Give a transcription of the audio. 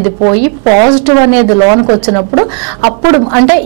పోయి పాజిటివ్ అనేది లోనికి వచ్చినప్పుడు అప్పుడు అంటే.